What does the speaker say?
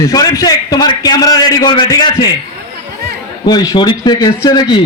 শরীফ শেখ তোমার camera ready করবে, ঠিক আছে? কই শরীফ শেখ এসছে নাকি?